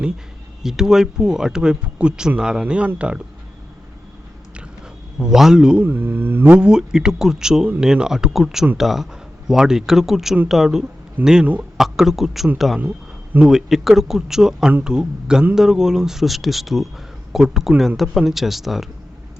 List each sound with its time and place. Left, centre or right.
0.6 s speech: centre
5.2 s speech: centre
5.8 s speech: right; by 18.9 s centre